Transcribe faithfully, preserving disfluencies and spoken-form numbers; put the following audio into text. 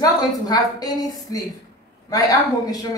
Not going to have any sleeve. My armhole measurement.